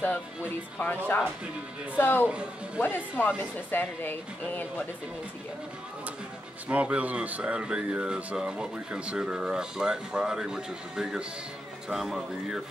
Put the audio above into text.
Of Woody's Pawn Shop. So, what is Small Business Saturday and what does it mean to you? Small Business Saturday is what we consider our Black Friday, which is the biggest time of the year.